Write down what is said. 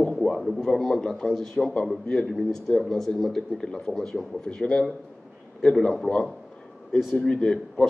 Pourquoi le gouvernement de la transition, par le biais du ministère de l'Enseignement technique et de la formation professionnelle et de l'Emploi, et celui des